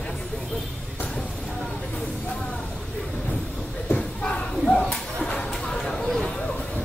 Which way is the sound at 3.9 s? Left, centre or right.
Left.